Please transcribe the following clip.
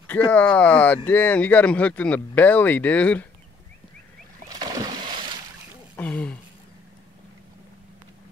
God damn, you got him hooked in the belly, dude.